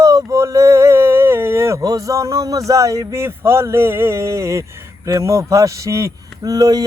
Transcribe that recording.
বলে হো জনম যাইবি ফলে, প্রেম ফাঁসি লইয়া।